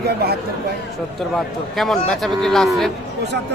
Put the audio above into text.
70 72। কেমন বেচা বিক্রি লাস্ট রেট? 75।